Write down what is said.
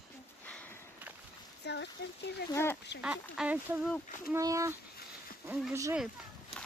Całe szczęście, że Ale to był moja grzyb.